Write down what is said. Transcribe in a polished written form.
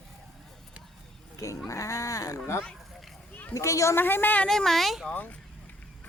เก่งมาก หนูรับ มิเกลโยนมาให้แม่ได้ไหม สอง